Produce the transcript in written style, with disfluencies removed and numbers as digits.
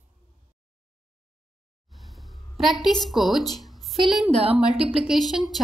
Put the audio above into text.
Practice coach, fill in the multiplication.